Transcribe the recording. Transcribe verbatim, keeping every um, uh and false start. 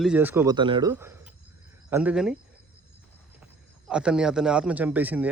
పెళ్లి చేసుకోబోతున్నాడు, అందుకని అతన్ని అతని ఆత్మ చంపేసింది.